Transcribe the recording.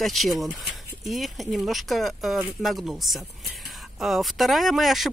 Подскочил он и немножко нагнулся. Вторая моя ошибка.